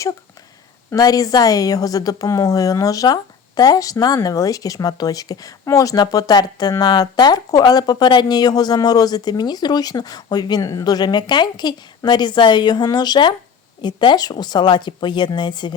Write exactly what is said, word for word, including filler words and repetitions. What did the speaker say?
Нарізаю його за допомогою ножа теж на невеличкі шматочки. Можна потерти на терку, але попередньо його заморозити мені зручно, ой, він дуже м'якенький, нарізаю його ножем і теж у салаті поєднується він.